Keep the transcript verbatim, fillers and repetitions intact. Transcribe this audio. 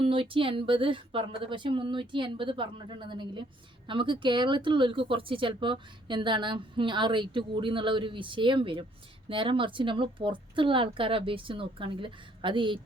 മുന്നൂറ്റി അൻപത് പറഞ്ഞത്. പക്ഷേ മുന്നൂറ്റി അൻപത് പറഞ്ഞിട്ടുണ്ടെന്നുണ്ടെങ്കിൽ നമുക്ക് കേരളത്തിലുള്ളവർക്ക് കുറച്ച് ചിലപ്പോൾ എന്താണ് ആ റേറ്റ് കൂടി എന്നുള്ള ഒരു വിഷയം വരും. നേരെ മറിച്ച് നമ്മൾ പുറത്തുള്ള ആൾക്കാരെ അപേക്ഷിച്ച് നോക്കുകയാണെങ്കിൽ അത്.